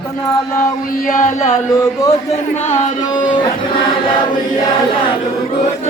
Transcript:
రతనాల ఉయ్యాల లోగోతున్నారు.